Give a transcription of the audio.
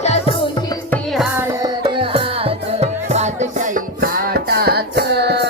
सुशीलची हळद आज बादशाही थाटात.